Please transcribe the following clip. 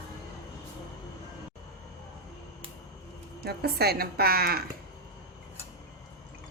แล้วก็ใส่น้ำปลา